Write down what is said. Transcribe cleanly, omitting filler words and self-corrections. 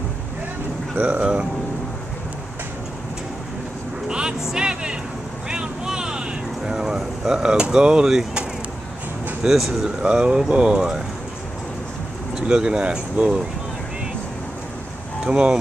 Uh-oh. Lot 7, round 1. Uh-oh, Goldie. This is, oh boy. What you looking at, bull? Come on.